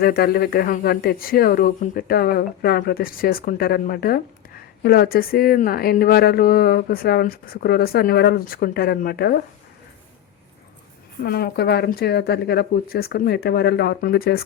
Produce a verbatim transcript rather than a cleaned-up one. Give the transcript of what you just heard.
తల్లి విగ్రహం కానీ తెచ్చి ఆ రూపుని పెట్టి ఆ ప్రాణ ప్రతిష్ఠ చేసుకుంటారనమాట. ఇలా వచ్చేసి ఎన్ని వారాలు శ్రావణ శుక్రవారం వస్తే అన్ని వారాలు ఉంచుకుంటారనమాట. మనం ఒక వారం తల్లికి అలా పూజ చేసుకొని మిగతా వారాలు నార్మల్గా చేసుకుంటాం.